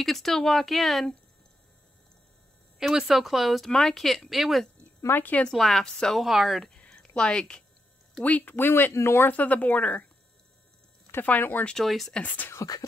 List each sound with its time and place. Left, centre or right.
0.0 s speech: centre
2.9 s speech: centre
5.0 s speech: left
5.5 s speech: centre
6.1 s speech: centre
6.9 s a sound: centre
8.2 s speech: left
8.5 s speech: left
9.3 s speech: left
11.2 s speech: left
11.8 s speech: centre
12.5 s speech: left